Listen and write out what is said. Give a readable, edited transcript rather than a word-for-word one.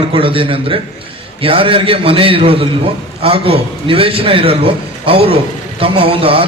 ಮಾಡ್ಕೊಳ್ಳೋದೇನೆಂದ್ರೆ, ಯಾರ್ಯಾರಿಗೆ ಮನೆ ಇರೋದಿಲ್ವೋ ಹಾಗೂ ನಿವೇಶನ ಇರಲ್ವೋ ಅವರು ತಮ್ಮ ಒಂದು.